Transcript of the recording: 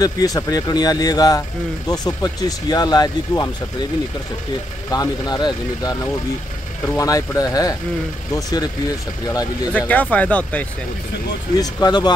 रुपये स्प्रे करनिया लेगा, 225 किया ला दी, क्यों हम स्प्रे भी नहीं कर सकते, काम इतना रहे जमींदार ने वो भी करवाना ही पड़ा है। 200 रुपये स्प्रे वाला भी ले जाएगा। क्या फायदा होता है इससे? इसका तो।